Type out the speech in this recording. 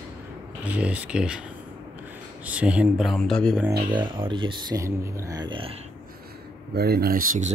ये इसके सहन बरामदा भी बनाया गया और ये सहन भी बनाया गया है। Very nice.